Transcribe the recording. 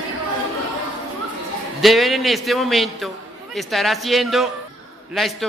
Deben en este momento estar haciendo la